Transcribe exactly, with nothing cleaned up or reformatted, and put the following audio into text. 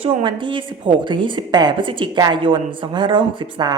ช่วงวันที่ สิบหกถึงยี่สิบแปด พฤศจิกายน สองพันห้าร้อยหกสิบสาม